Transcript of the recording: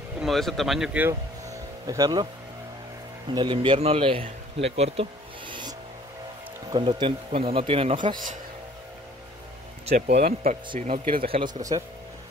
Como de ese tamaño quiero dejarlo. En el invierno le corto. Cuando no tienen hojas, se podan para si no quieres dejarlos crecer.